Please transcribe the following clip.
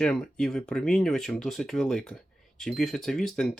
І випромінювачем досить велика. Чим більше ця відстань,